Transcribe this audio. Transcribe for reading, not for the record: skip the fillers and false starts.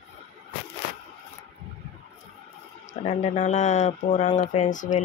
2 நாளாக போகிறாங்க ஃப்ரெண்ட்ஸ்.